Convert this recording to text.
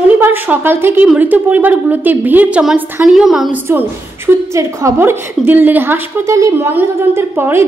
শনিবার সকাল থেকে মৃত পরিবারগুলোতে ভিড় জমান স্থানীয় মানুষজন। সূত্রের খবর, দিল্লির হাসপাতালে ময়নাতদন্তের পরে।